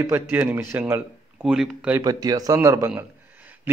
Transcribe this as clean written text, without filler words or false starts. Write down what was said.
പറ്റിയ നിമിഷങ്ങൾ, കൂലി കൈപ്പറ്റിയ സന്ദർഭങ്ങൾ.